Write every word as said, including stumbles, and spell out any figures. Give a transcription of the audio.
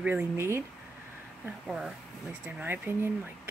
Really need, or at least in my opinion, like.